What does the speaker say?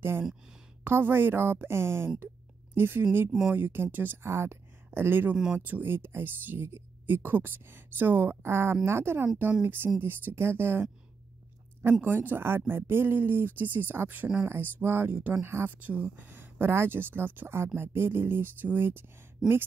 Then cover it up, and if you need more, you can just add a little more to it as it cooks. So now that I'm done mixing this together, I'm going to add my bay leaves. This is optional as well, you don't have to, but I just love to add my bay leaves to it. Mix.